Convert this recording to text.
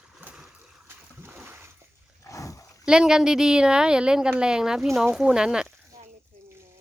เล่นกันดีๆนะ อย่าเล่นกันแรงนะ พี่น้องคู่นั้นน่ะ